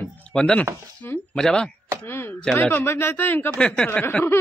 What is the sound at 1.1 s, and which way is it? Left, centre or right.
Speech, left.